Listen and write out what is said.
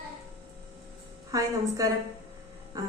Hi, നമസ്കാരം.